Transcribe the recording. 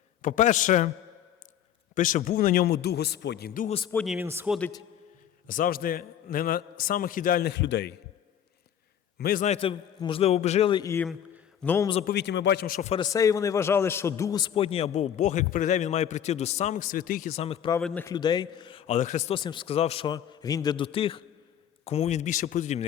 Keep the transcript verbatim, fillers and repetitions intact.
По-перше, пише, був на ньому Дух Господній. Дух Господній, він сходить завжди не на самих ідеальних людей. Ми, знаєте, можливо, б жили і в Новому Заповіті ми бачимо, що фарисеї, вони вважали, що Дух Господній або Бог, як прийде, він має прийти до самих святих і самих праведних людей. Але Христос їм сказав, що Він йде до тих, кому Він більше потрібний.